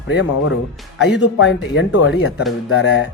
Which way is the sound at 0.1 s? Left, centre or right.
Left.